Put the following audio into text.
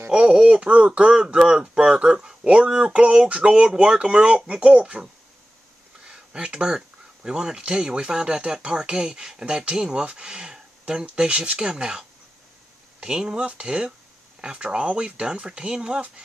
I hope you're kidding, James Beckett. What are you clowns doing waking me up from corpsing? Mr. Bird, we wanted to tell you we found out that Parquet and that Teen Wolf, they're day shift scum now. Teen Wolf, too? After all we've done for Teen Wolf?